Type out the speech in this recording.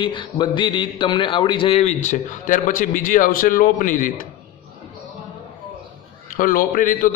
બધી રીત તમને આવડી જાય એવી જ છે. ત્યાર પછી બીજી આવશે લોપની રીત. હવે લોપની રીત તો